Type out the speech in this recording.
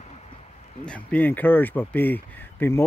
Be encouraged, but be